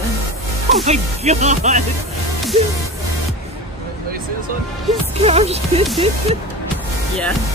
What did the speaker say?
Oh my god! Let me see this one. This couch. Yeah.